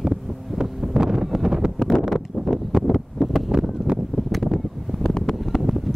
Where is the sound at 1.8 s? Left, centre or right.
Left.